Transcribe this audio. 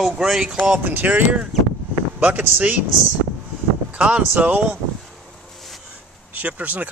Gray cloth interior, bucket seats, console, shifters in the